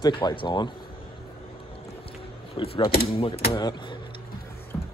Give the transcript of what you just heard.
Stick lights on. We forgot to even look at that.